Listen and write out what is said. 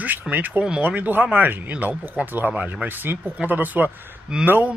Justamente com o nome do Ramagem, e não por conta do Ramagem, mas sim por conta da sua não